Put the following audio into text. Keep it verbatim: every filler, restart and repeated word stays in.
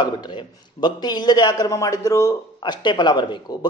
ಆಗಿಬಿಟ್ರೆ ಭಕ್ತಿ ಇಲ್ಲದೆ ಆ ಕರ್ಮ ಮಾಡಿದರೂ ಅಷ್ಟೇ ಫಲ ಬರಬೇಕು.